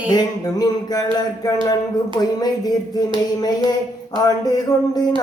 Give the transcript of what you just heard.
வேண்டும் நின் கழற்கண் அன்பு பொய்மை தீர்த்து மெய்மையே ஆண்டு கொண்டு.